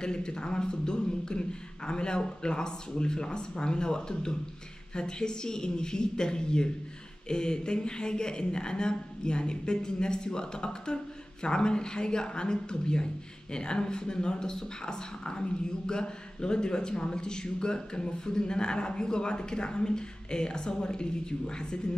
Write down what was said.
اللي بتتعمل في الظهر ممكن اعملها العصر، واللي في العصر بعملها وقت الظهر، فهتحسي ان في تغيير. تاني حاجة ان أنا يعني بدي لنفسي وقت أكتر في عمل الحاجة عن الطبيعي. يعني أنا المفروض النهاردة الصبح اصحى اعمل يوجا، لغاية دلوقتي ما عملتش يوجا. كان المفروض ان أنا العب يوجا وبعد كده اعمل أصور الفيديو. حسيت ان